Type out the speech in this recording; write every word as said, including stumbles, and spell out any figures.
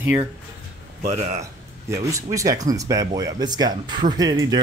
Here. But uh, yeah, we just, we just gotta clean this bad boy up. It's gotten pretty dirty.